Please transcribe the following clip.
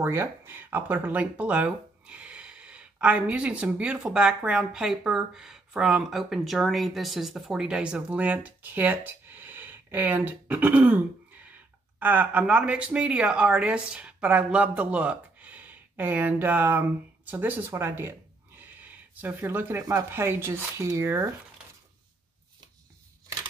You. I'll put her link below. I'm using some beautiful background paper from Open Journey. This is the 40 Days of Lent kit. And I'm not a mixed media artist, but I love the look. And so this is what I did. So if you're looking at my pages here,